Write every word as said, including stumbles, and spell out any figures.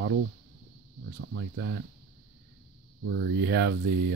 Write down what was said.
Or something like that, where you have the